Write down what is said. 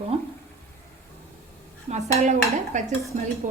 மசாலாவோட பச்சை ஸ்மெல்.